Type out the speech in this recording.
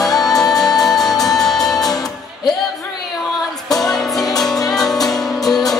Everyone's pointing their fingers.